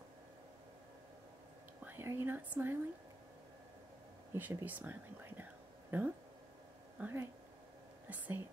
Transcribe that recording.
Why are you not smiling? You should be smiling by now. No? All right. Let's see.